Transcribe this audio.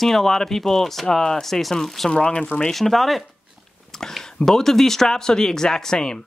Seen a lot of people say some wrong information about it. Both of these straps are the exact same.